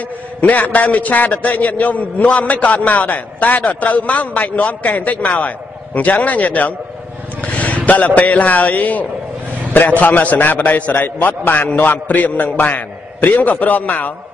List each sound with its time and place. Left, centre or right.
0.4 s a man's voice: left